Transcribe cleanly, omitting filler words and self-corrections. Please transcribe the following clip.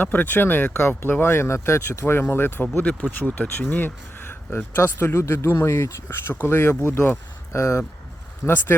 Причина, яка впливає на те, чи твоя молитва буде почута, чи ні. Часто люди думають, що коли я буду настирливий,